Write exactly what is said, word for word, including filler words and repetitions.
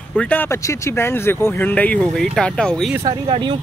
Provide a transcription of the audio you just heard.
उल्टा आप अच्छी अच्छी ब्रांड्स देखो, Hyundai हो गई, टाटा हो गई, ये सारी गाड़ियों।